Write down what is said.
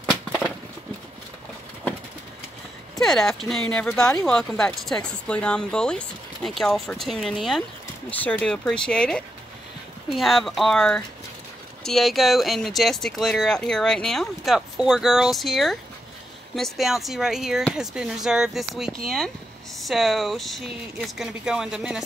Good afternoon, everybody. Welcome back to Texas Blue Diamond Bullies. Thank y'all for tuning in. We sure do appreciate it. We have our Diego and Majestic litter out here right now. We've got four girls here. Miss Bouncy right here has been reserved this weekend, so she is going to be going to Minnesota.